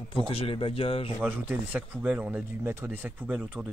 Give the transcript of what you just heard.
Pour protéger les bagages. Pour rajouter des sacs poubelles, on a dû mettre des sacs poubelles autour de